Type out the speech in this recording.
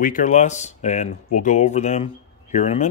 Week or less, and we'll go over them here in a minute.